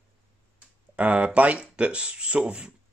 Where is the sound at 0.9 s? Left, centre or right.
Right.